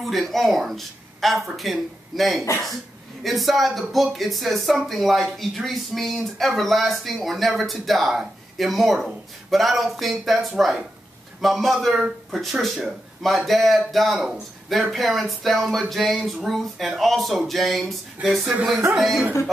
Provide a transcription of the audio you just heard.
And orange, African names. Inside the book, it says something like Idris means everlasting or never to die, immortal. But I don't think that's right. My mother, Patricia, my dad, Donald, their parents, Thelma, James, Ruth, and also James, their siblings' name.